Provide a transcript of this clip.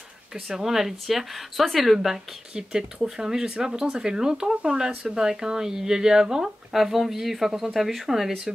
Que c'est vraiment la litière. Soit c'est le bac qui est peut-être trop fermé, je sais pas. Pourtant ça fait longtemps qu'on l'a ce bac, hein. Il y allait avant, enfin quand on était à Villejuif on avait ce